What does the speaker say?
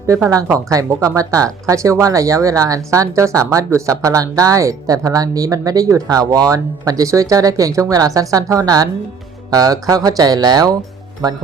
ด้วยพลังของไข่มุกอมตะข้าเชื่อว่าระยะเวลาอันสั้นเจ้าสามารถดูดซับพลังได้ แต่พลังนี้มันไม่ได้อยู่ถาวร มันจะช่วยเจ้าได้เพียงช่วงเวลาสั้นๆ เท่านั้น เออข้าเข้าใจแล้ว มัน